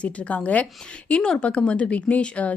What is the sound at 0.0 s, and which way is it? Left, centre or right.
Speech, left.